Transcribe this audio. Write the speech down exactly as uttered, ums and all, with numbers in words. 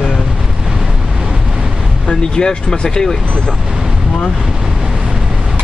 Un aiguillage tout massacré, oui, c'est ça. Ouais.